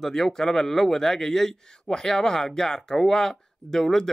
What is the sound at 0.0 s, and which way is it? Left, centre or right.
Speech, centre.